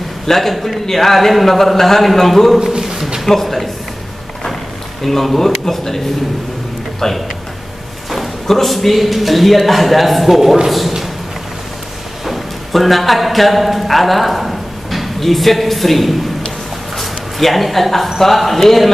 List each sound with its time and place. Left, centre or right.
0.3 s speech: centre
2.6 s a sound: right
3.3 s speech: centre
5.0 s speech: centre
8.5 s a man's voice: centre
12.3 s a man's voice: centre
16.9 s a sound: centre
18.2 s a man's voice: centre